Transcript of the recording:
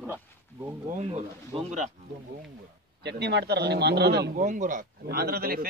ಗೋಂಗೂರ ಚಟ್ನಿ ಮಾಡ್ತಾರಲ್ಲ ನಿಮ್ಮ ಆಂಧ್ರದಲ್ಲಿ. ಗೋಂಗೂರ. ಆಂಧ್ರದಲ್ಲಿ.